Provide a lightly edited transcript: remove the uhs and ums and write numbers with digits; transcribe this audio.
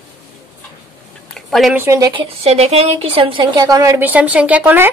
पहले हम इसमें देखेंगे कि सम संख्या कौन है और विषम संख्या कौन है।